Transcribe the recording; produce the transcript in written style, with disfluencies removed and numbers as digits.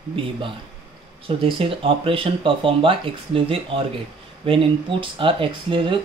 B bar. So this is operation performed by exclusive OR gate. When inputs are exclusive,